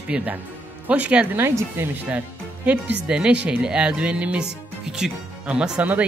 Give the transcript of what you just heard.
Birden. Hoş geldin Ayıcık demişler. Hepsi de neşeyle eldivenimiz küçük ama sana da